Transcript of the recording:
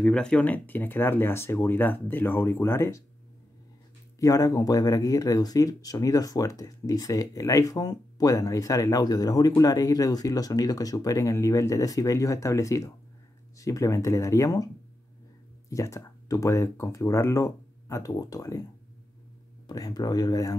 Vibraciones, tienes que darle a seguridad de los auriculares. Y ahora, como puedes ver aquí, reducir sonidos fuertes. Dice, el iPhone puede analizar el audio de los auriculares y reducir los sonidos que superen el nivel de decibelios establecido. Simplemente le daríamos y ya está. Tú puedes configurarlo a tu gusto, ¿vale? Por ejemplo, yo le voy a dejar